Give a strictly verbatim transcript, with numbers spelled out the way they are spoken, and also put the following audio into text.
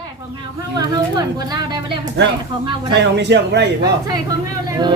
ของเฮาเฮาว่าเฮาอ้วนกว่าเราได้บ่ได้ใส่ของเฮาบ่ได้ ใช่ของมีเชือกก็ได้อีกบ่ ใส่ของเฮาแล้ว